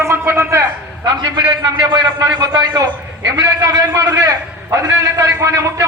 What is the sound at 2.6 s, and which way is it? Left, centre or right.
A man's voice, right.